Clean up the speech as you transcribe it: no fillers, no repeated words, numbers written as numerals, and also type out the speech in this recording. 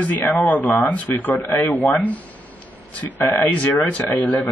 The analog lines, we've got A1 to A0 to A11.